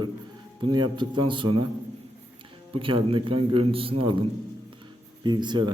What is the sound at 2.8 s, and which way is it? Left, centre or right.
A man's voice, right.